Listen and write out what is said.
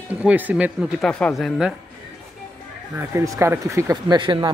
Com conhecimento no que tá fazendo, né? Aqueles caras que ficam mexendo na